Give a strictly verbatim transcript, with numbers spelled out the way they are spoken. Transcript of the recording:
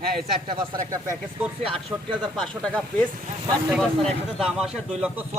হ্যাঁ, এই চারটা বাচ্চার একটা প্যাকেজ করছি আটষট্টি হাজার পাঁচশো টাকা পিস। চারটা বাচ্চার একসাথে দাম আসে দুই লক্ষ।